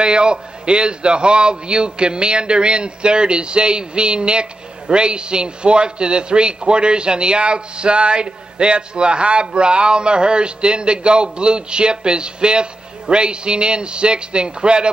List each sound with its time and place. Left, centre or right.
0.0 s a man's voice: right